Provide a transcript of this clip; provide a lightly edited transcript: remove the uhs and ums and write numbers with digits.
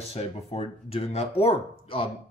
Say before doing that, or